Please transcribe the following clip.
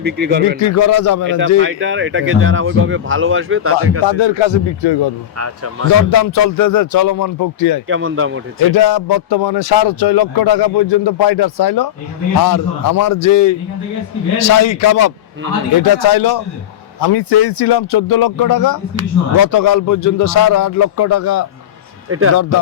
বিক্রি করবেন? বিক্রি করা যাবে না। এটা যে ফাইটার, এটাকে যারা ওইভাবে ভালোবাসবে তাদের কাছে বিক্রয় করবো। আচ্ছা, দরদাম চলতেছে, চলমান প্রক্রিয়ায়। কেমন দাম উঠেছে? এটা বর্তমানে 6.5 লক্ষ টাকা পর্যন্ত ফাইটার চাইলো। আর আমার যে শাহী কাবাব এটা চাইলো, আমি চেয়েছিলাম 14 লক্ষ টাকা, গতকাল পর্যন্ত 8.5 লক্ষ টাকা এটা দরদাম।